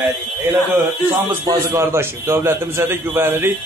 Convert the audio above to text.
Elə deyil, biz hamımız bacı qardaşıq. Dövlətimizə də güvənirik.